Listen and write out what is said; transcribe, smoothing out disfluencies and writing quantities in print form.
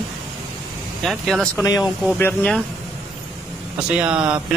Yan, kinalas ko na yung cover niya. Kasi